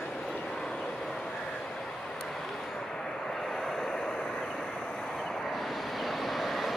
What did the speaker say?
(no speech)